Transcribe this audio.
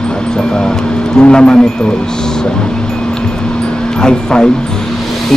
At saka yung laman nito is i5.